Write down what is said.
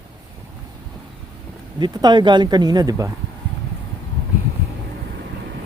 Dito tayo galing kanina, di ba?